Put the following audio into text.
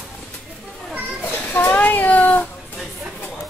How are you?